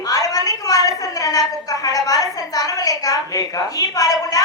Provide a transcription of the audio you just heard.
6 మంది కుమారుల సందన నాకు ఒక్క హడబాల సంతానము లేక లేక ఈ పాలగుండ.